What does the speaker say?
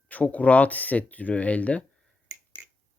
Çok rahat hissettiriyor elde.